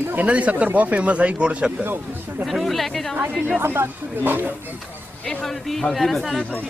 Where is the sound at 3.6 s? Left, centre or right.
Right.